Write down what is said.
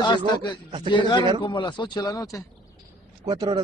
Hasta que llegaron como a las 8 de la noche. 4 horas.